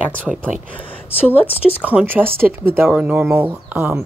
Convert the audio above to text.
XY plane. So let's just contrast it with our normal